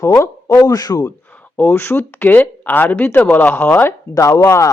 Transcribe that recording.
অর্থ ঔষধ। ঔষধকে আরবিতে বলা হয় দাওয়া।